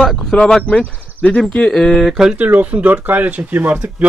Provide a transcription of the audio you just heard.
Kusura bakmayın. Dedim ki kaliteli olsun, 4K ile çekeyim artık.